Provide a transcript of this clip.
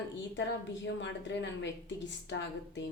ಈ ಥರ ಬಿಹೇವ್ ಮಾಡಿದ್ರೆ ನನ್ನ ವ್ಯಕ್ತಿಗೆ ಇಷ್ಟ ಆಗುತ್ತೆ.